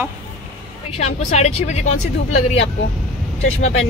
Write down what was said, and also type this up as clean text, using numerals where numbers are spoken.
शाम को 6:30 बजे कौन सी धूप लग रही है आपको चश्मा पहनने?